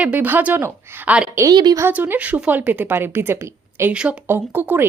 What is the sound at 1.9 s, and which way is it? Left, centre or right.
A woman's voice, right.